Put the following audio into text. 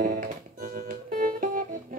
(no speech)